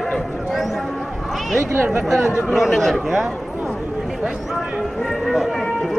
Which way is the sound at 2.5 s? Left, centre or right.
Centre.